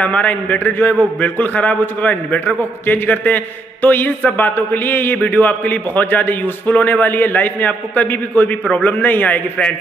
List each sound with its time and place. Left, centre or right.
0.0 s a man's voice: left